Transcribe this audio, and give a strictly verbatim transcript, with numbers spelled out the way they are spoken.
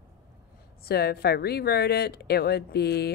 So if I rewrote it, it would be